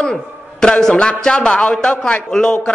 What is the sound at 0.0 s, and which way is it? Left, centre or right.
A man's voice, centre.